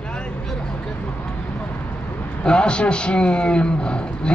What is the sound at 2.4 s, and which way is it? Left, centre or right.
Speech, left.